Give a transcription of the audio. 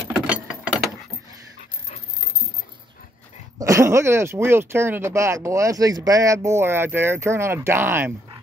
Look at this, wheels turning the back, boy. That thing's a bad boy right there. Turn on a dime.